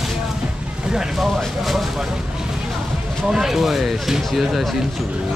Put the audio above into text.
对，星期二在新竹。